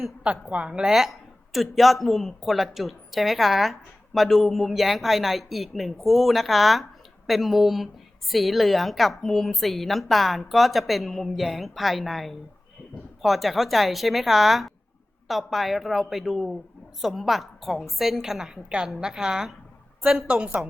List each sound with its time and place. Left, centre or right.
0.2 s a woman's voice: right